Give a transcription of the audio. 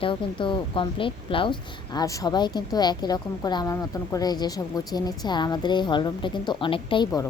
এটাও কিন্তু complete blouse. আর সবাই কিন্তু একই রকম করে আমার মতন করে যেসব গুছিয়ে নিচ্ছে। আর আমাদের এই হলরুমটা কিন্তু অনেকটাই বড়।